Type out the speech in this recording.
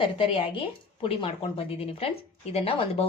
ತರಿತರಿಯಾಗಿ ಪುಡಿ ಮಾಡ್ಕೊಂಡು ಬಂದಿದ್ದೀನಿ ಫ್ರೆಂಡ್ಸ್. ಇದನ್ನು ಒಂದು ಬೌಲ್.